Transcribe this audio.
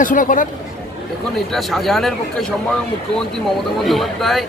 দেখাশোনা করার? দেখুন, এটা শাহজাহানের পক্ষে সম্ভব এবং মুখ্যমন্ত্রী মমতা বন্দ্যোপাধ্যায়।